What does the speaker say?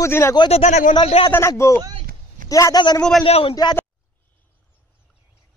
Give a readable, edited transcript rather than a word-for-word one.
বুঝি না কইতে দেন মোবাইল টেয়া দেন রাখবো, টেয়া দা জানি মোবাইল নিয়ে হুন টেয়া।